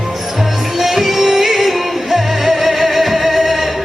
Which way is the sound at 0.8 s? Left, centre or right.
Centre.